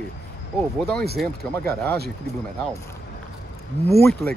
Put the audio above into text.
Oh, vou dar um exemplo, tem uma garagem aqui de Blumenau, muito legal.